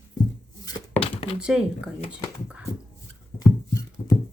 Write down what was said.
유죄일까, 유죄일까?